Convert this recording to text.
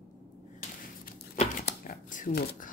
Got Two of